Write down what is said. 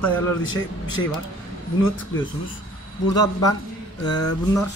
Ayarları diye bir şey var. Bunu tıklıyorsunuz. Burada ben bunlar.